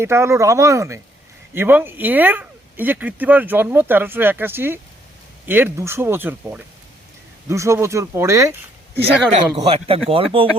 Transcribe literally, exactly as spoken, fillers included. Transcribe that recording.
এটা হলো রামায়ণে। এবং এর এই যে কৃত্তিবাস জন্ম তেরোশো একাশি, এর দুশো বছর পরে, দুশো বছর পরে ইশাখার গল্প। একটা গল্প।